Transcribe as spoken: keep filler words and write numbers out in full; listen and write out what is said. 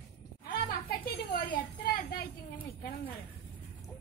അതാ ബക്കറ്റിട്ട് പോരി, എത്ര ഇതായിട്ട് ഇങ്ങനെ നിക്കണം എന്നറിയാം.